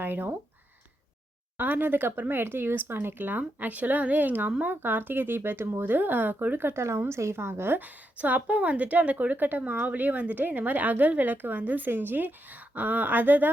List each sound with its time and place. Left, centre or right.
0.0 s speech: right
1.5 s a woman's voice: right
7.1 s a woman's voice: right
7.8 s a woman's voice: right